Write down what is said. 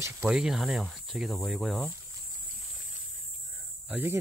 보이긴 하네요. 저기도 보이고요. 아, 여기.